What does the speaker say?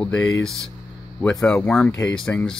Days with worm castings.